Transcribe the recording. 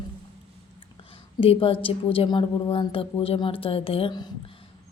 ದೀಪ ಹಚ್ಚಿ ಪೂಜೆ ಮಾಡಿಬಿಡುವ ಅಂತ ಪೂಜೆ ಮಾಡ್ತಾಯಿದ್ದೆ.